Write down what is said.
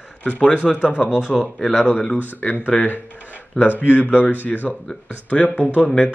Entonces por eso es tan famoso el aro de luz entre las beauty bloggers y eso. Estoy a punto, neta.